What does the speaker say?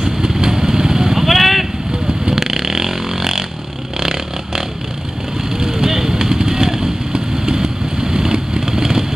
頑張れ。